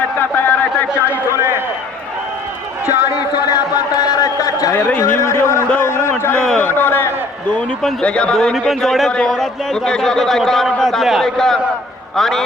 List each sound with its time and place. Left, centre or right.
0.2 s a sound: left
1.4 s run: right
3.3 s a sound: left
4.9 s a man's voice: left
6.3 s a man's voice: centre
6.6 s speech: left
8.0 s a man's voice: centre